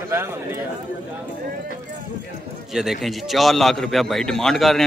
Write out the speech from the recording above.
ये देखें जी, 4 लाख रुपया भाई डिमांड कर रहे हैं।